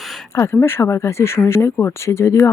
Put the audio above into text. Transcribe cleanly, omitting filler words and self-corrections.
কাকিমা সবার কাছে শুনে শুনে করছে, যদিও।